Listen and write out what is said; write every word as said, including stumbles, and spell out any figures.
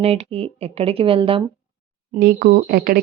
నైట్కి ఎక్కడికి వెళ్దాం? నీకు ఎక్కడికి?